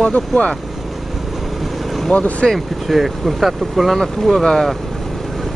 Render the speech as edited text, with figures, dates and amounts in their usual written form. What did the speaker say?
Modo qua, in modo semplice, contatto con la natura.